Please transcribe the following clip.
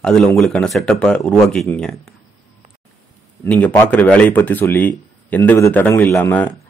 அதில் உங்களுக்கான செட்டப்பை உருவாக்கிக்கிங்க. நீங்கள் பார்க்குற வேலையை பற்றி சொல்லி எந்தவித தடங்களும் இல்லாமல்.